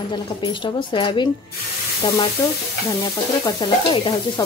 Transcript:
କଞ୍ଚା ଲଙ୍କା ପେଷ୍ଟ ହେବ, soybean, tomato, ଧନିଆ ପତ୍ର, କଞ୍ଚା ଲଙ୍କା, ଏଇଟା ହେଉଛି।